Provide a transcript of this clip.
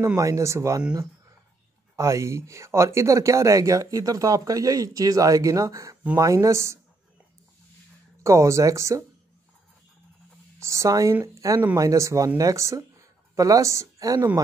Minus 1 i। और इधर क्या रह गया, इधर तो आपका यही चीज़ आएगी ना, minus cos x sine n minus 1 x plus n।